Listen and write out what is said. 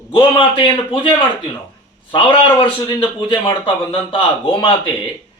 ಗೋಮಾತೆಯನ್ನು ಪೂಜೆ ಮಾಡ್ತೀವಿ ನಾವು. ಸಾವಿರಾರು ವರ್ಷದಿಂದ ಪೂಜೆ ಮಾಡ್ತಾ ಬಂದಂತ ಗೋಮಾತೆ.